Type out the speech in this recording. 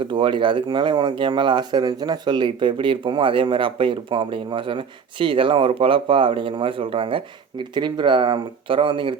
ஓடிடு. அதுக்கு மேலே உனக்கு என் மேலே ஆசை இருந்துச்சுன்னா சொல்லு, இப்போ எப்படி இருப்போமோ அதே மாதிரி அப்போ இருப்போம் அப்படிங்கிற மாதிரி சொன்னேன். இதெல்லாம் ஒரு பொழப்பா அப்படிங்கிற மாதிரி சொல்கிறாங்க. இங்கிட்டு திரும்பி துறை வந்து இங்கிட்டு.